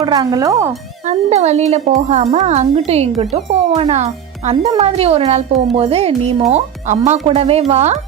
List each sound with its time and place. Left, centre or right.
0.0 s speech: centre
1.0 s speech: right